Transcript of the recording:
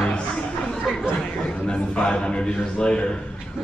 And then 500 years later.